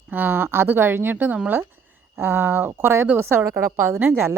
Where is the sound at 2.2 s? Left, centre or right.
Right.